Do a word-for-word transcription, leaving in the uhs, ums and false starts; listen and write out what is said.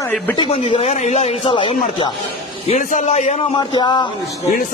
ಬಿಟ್ಟಿಗೆ ಬಂದಿದ್ದೀರಾ ಏನೋ? ಇಲ್ಲ, ಇಳ್ಸಲ್ಲ. ಏನ್ ಮಾಡ್ತೀಯಾ? ಇಳ್ಸಲ್ಲ. ಏನೋ ಮಾಡ್ತೀಯಾ? ಇಳ್ಸ.